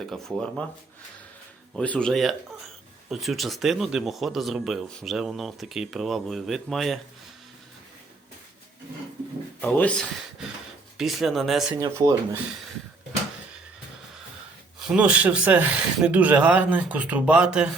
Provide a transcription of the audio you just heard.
Така форма. Ось уже я оцю частину димохода зробив. Вже воно такий привабливий вид має. А ось після нанесення форми. Воно ще все не дуже гарне, кострубате.